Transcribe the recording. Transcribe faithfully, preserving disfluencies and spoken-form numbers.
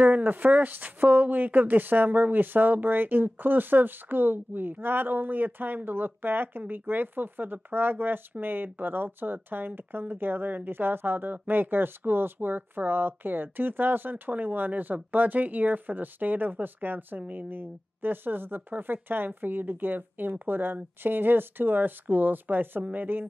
During the first full week of December, we celebrate Inclusive School Week. Not only a time to look back and be grateful for the progress made, but also a time to come together and discuss how to make our schools work for all kids. two thousand twenty-one is a budget year for the state of Wisconsin, meaning this is the perfect time for you to give input on changes to our schools by submitting